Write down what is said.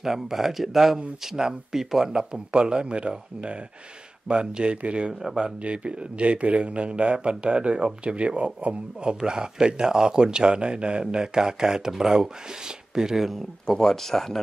ឆ្នាំប្រហែលជាដើមឆ្នាំ2017ហើយមើលទៅណា បាននិយាយពីរឿងនឹងដែរ ប៉ុន្តែដោយអ៊ំជម្រាបអ៊ំលះភ្លេចណា។ អរគុណច្រើនហើយនៅការកែតម្រូវពីរឿងប្រវត្តិសាស្ត្រ។